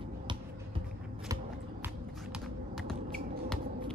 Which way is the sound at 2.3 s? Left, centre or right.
Centre.